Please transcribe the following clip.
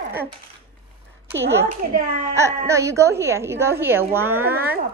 Here, here. Okay, dah. No, you go here. You go here. One.